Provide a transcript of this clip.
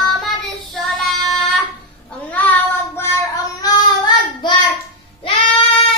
Qamatis shalah. Allahu Akbar, Allahu Akbar. La.